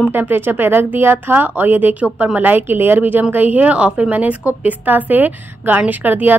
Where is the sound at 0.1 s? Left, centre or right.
Right.